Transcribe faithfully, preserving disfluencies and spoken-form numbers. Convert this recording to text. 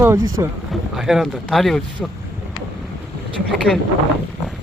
어딨어? 아, 해란다. 다리 어딨어? 저렇게.